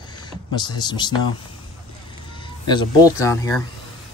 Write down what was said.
Must have hit some snow. There's a bolt down here.